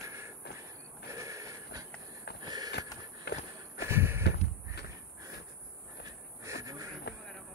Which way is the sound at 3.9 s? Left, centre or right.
Right.